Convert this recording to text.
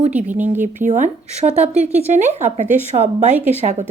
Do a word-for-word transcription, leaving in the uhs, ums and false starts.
Good evening everyone, শতাব্দীর কিচেনে আপনাদের সবাইকে স্বাগত।